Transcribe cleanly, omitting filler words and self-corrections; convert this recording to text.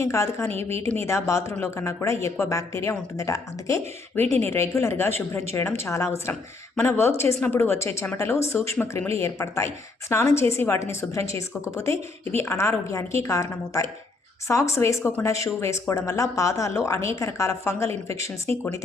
కాదు, కానీ వీటి మీద బాత్రూంలో కన్నా కూడా ఎక్కువ బ్యాక్టీరియా ఉంటుందట. అందుకే వీటిని రెగ్యులర్గా శుభ్రం చేయడం చాలా అవసరం. మనం వర్క్ చేసినప్పుడు వచ్చే చెమటలో సూక్ష్మ క్రిములు ఏర్పడతాయి. స్నానం చేసి వాటిని శుభ్రం చేసుకోకపోతే ఇవి అనారోగ్యానికి కారణమవుతాయి. సాక్స్ వేసుకోకుండా షూ వేసుకోవడం వల్ల పాదాల్లో అనేక రకాల ఫంగల్ ఇన్ఫెక్షన్స్ని కొని.